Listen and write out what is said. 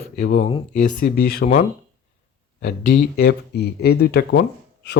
এবং এসিবি সমান ডিএফই, এই দুইটা কোণ।